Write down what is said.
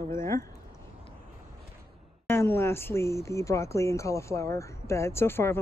Over there. And lastly, the broccoli and cauliflower bed. So far, I've